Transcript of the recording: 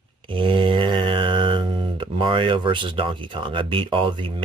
And Mario vs. Donkey Kong. I beat all the